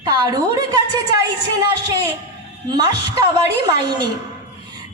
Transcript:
কারুর কাছে চাইছে না সে মাসকাবারি মাইনে।